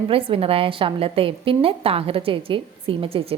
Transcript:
Price വിന്നറായ ഷംലത്തെയും പിന്നെ താഹിറ ചേച്ചിയും സീമ ചേച്ചിയും.